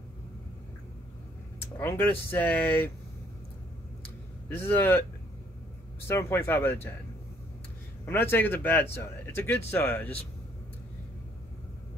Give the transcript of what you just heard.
I'm gonna say this is a 7.5 out of 10. I'm not saying it's a bad soda. It's a good soda. Just